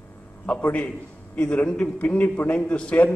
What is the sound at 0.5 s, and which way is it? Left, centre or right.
A man's voice, left.